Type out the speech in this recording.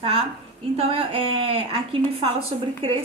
Tá? Então, aqui me fala sobre crescimento.